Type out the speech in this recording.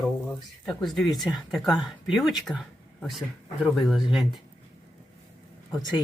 Так ось дивіться, така плівочка ось зробилась, гляньте. Оце.